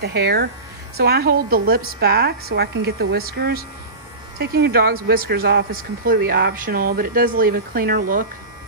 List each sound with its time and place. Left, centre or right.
0.0 s speech: right